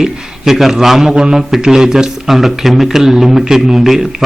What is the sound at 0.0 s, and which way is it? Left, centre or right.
A man's voice, centre.